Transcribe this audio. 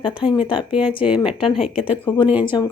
ᱠᱟᱛᱷᱟᱧ ᱢᱮᱛᱟᱜ ᱯᱮᱭᱟ ᱡᱮ ᱢᱤᱫᱴᱟᱝ ᱦᱮᱡ ᱠᱟᱛᱮ ᱠᱷᱚᱵᱚᱨᱤᱧ ᱟᱸᱡᱚᱢ᱾